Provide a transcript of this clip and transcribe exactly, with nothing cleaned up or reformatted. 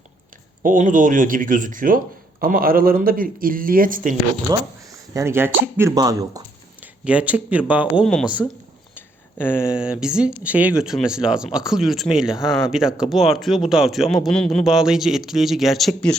O onu doğuruyor gibi gözüküyor. Ama aralarında bir illiyet deniyor buna. Yani gerçek bir bağ yok. Gerçek bir bağ olmaması e, bizi şeye götürmesi lazım. Akıl yürütmeyle. Ha bir dakika, bu artıyor, bu da artıyor. Ama bunun bunu bağlayıcı, etkileyici gerçek bir